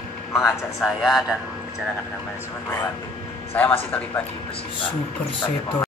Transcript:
Mengajak saya dan membicarakan dengan manajemen bahwa saya masih terlibat di Persiba. Super Seto.